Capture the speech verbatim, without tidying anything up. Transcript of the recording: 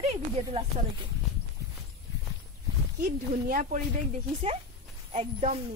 দেই ভিডিঅ'টো লাষ্টলৈকে। কি ধুনীয়া পৰিৱেশ দেখিছে, একদম।